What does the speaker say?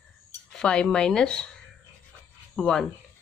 5 minus 1.